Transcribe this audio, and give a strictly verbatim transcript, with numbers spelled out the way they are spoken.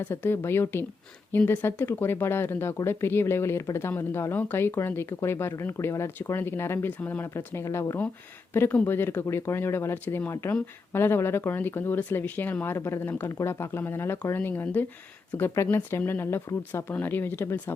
சத்து பயோட்டின். இந்த சத்துக்கள் குறைபாடாக இருந்தால் கூட பெரிய விளைவுகள் ஏற்படுத்தாமல் இருந்தாலும் கை குழந்தைக்கு குறைபாடுடன் கூடிய வளர்ச்சி, குழந்தைக்கு நரம்பியல் சம்மந்தமான பிரச்சனைகள்லாம் வரும். பிறக்கும்போது இருக்கக்கூடிய குழந்தையோட வளர்ச்சிதை மாற்றம், வளர வளர குழந்தைக்கு வந்து ஒரு சில விஷயங்கள் மாறுபடுறதை நம்ம கண் கூட பார்க்கலாம். அதனால் குழந்தைங்க வந்து ப்ரெக்னன்சி டைமில் நல்லா ஃப்ரூட்ஸ் சாப்பிடணும், நிறைய வெஜிடபிள்ஸ் சாப்பிடணும்.